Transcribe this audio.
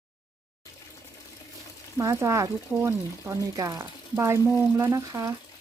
มาจ้าทุกคน ตอนนี้กะบ่ายโมงแล้วนะคะ